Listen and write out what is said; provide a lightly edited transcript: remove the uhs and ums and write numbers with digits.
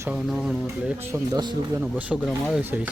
6.99 એટલે 110 રૂપિયાનો 200 ગ્રામ આવે છે.